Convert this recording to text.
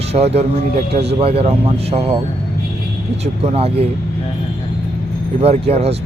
সহধর্মিনী ডাক্তার জুবাইদা রহমান সহ কিছুক্ষণ আগে এভার কেয়ার।